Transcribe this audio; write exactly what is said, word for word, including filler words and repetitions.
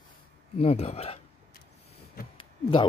No dobra. Dało.